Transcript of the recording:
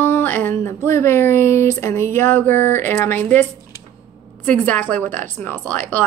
And the blueberries and the yogurt, and I mean, this is exactly what that smells like.